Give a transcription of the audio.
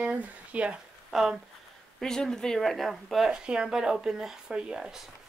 And yeah, resume the video right now. But here, I'm about to open it for you guys.